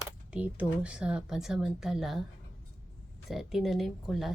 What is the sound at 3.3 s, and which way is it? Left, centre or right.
Speech, centre.